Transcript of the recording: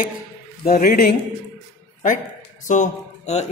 The reading, right? So